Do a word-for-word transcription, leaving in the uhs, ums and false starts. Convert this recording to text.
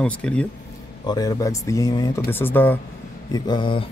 उसके लिए, और एयर बैग्स दिए हुए हैं। तो this is the.